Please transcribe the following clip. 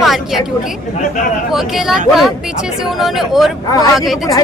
वार किया, क्योंकि वो अकेला था, पीछे से उन्होंने और वो आ गए थे।